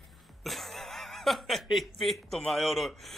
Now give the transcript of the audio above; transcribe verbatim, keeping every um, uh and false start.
Ei vittu, mä jouduin.